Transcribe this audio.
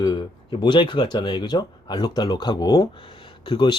모자이크 같잖아요. 그죠? 알록달록하고. 그것이.